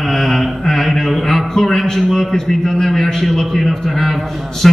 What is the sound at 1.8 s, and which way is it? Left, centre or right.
A man's voice, centre.